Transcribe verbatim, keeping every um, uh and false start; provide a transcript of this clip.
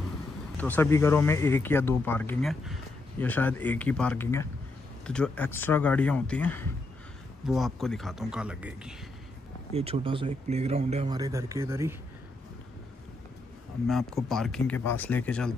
तो सभी घरों में एक या दो पार्किंग है या शायद एक ही पार्किंग है। तो जो एक्स्ट्रा गाड़ियाँ होती हैं वो आपको दिखाता हूँ कहाँ लगेगी। ये छोटा सा एक प्लेग्राउंड है हमारे घर के इधर ही। अब मैं आपको पार्किंग के पास लेके चलता।